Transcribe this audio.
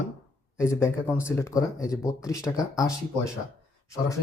এই যে bank account select করা, এই যে 32 টাকা 80 পয়সা সরাসরি।